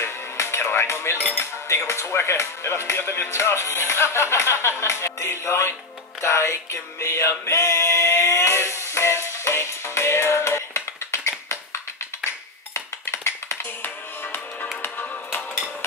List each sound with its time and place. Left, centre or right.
0.0 s music: left
1.3 s speech: left
6.2 s music: left
12.7 s tap: left
13.8 s music: left